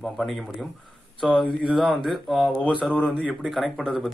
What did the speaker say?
பண்ணிக்க முடியும். ஸோ இதுதான் வந்து ஒவ்வொரு சர்வர் வந்து எப்படி கனெக்ட் பண்றதை பத்தி.